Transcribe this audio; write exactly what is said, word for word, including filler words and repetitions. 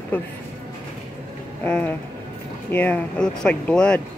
Of, uh, yeah, it looks like blood.